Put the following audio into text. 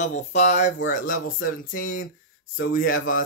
Level 5, we're at level 17. So we have